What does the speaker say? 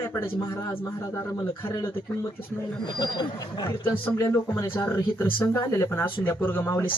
पडायचे, महाराज महाराज. अरे म्हणलं, खऱ्याला तर किंमतच नाही ना. कीर्तन संपल्या, लोक म्हणायचे, अरे हे तर संघ आलेले, पण असून द्या, पोरग माऊली.